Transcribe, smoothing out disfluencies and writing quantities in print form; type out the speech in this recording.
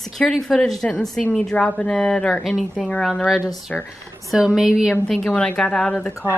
Security footage didn't see me dropping it or anything around the register. So maybe I'm thinking when I got out of the car.